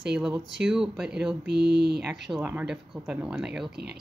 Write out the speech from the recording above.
Say level 2, but it'll be actually a lot more difficult than the one that you're looking at.